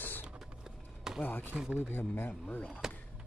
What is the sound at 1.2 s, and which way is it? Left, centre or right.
Speech, left.